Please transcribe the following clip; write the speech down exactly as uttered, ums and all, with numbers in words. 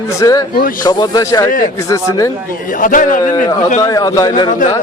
Kendisi Kabataş Erkek Lisesi'nin Adaylar değil mi? Bu aday dönem- adaylarından.